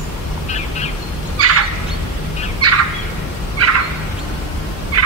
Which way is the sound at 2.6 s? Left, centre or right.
Right.